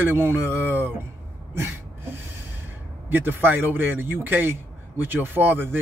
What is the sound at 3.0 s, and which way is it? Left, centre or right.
Speech, right.